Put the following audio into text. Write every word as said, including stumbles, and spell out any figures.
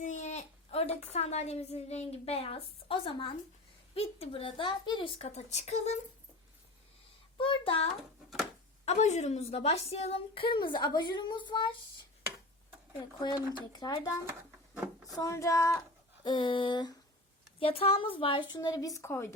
Yine oradaki sandalyemizin rengi beyaz. O zaman bitti burada. Bir üst kata çıkalım. Burada abajurumuzla başlayalım. Kırmızı abajurumuz var. Ve koyalım tekrardan. Sonra e, yatağımız var. Şunları biz koyduk.